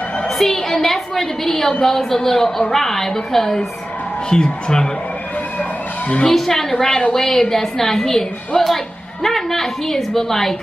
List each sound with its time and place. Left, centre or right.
0.4 s a woman's voice: centre
5.6 s vehicle: left
6.2 s a woman's voice: centre